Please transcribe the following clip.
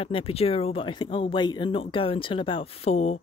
Had an epidural, but I think I'll wait and not go until about 4.